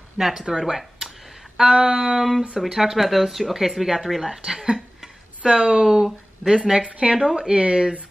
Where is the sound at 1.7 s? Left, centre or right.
Right.